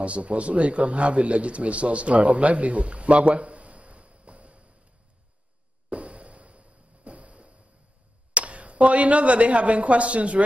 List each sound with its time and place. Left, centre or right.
0.0 s speech: right
5.9 s a sound: right
8.3 s speech: right